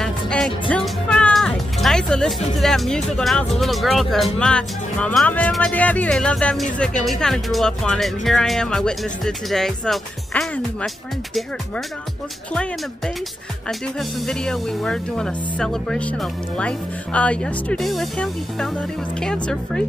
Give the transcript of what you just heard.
Egg don't fry. I used to listen to that music when I was a little girl because my mama and my daddy, they loved that music and we kind of grew up on it. And here I am, I witnessed it today. So, and my friend Derek Murdoch was playing the bass. I do have some video. We were doing a celebration of life yesterday with him. He found out he was cancer free.